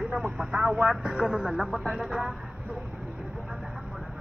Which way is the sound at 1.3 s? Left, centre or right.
Centre.